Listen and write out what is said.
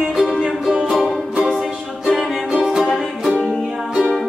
En un tiempo vos y yo tenemos alegría.